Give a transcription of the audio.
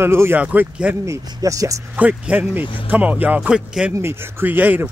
Hallelujah. Quicken me. Yes, yes. Quicken me. Come on, y'all. Quicken me. Creative.